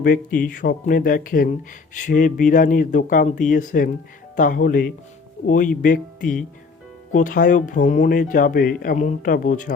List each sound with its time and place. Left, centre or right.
0.0 s speech: left